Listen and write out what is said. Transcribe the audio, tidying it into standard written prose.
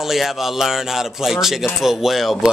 Only have I learned how to play Chickenfoot well, but